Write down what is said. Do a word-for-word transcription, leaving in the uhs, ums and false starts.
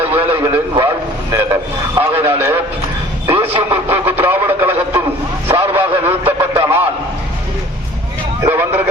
ஏழைகளின் வாழ்வு முன்னேற. ஆகையினாலே தேசிய முற்போக்கு திராவிட கழகத்தின் சார்பாக நிறுத்தப்பட்ட நான் இதை வந்திருக்க.